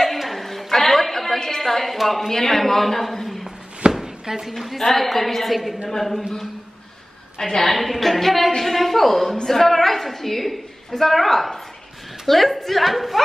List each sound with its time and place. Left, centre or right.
0.0 s a sound: centre
2.0 s a woman's voice: centre
4.0 s a sound: centre
4.5 s a woman's voice: centre
7.3 s speech: centre
7.7 s a woman's voice: centre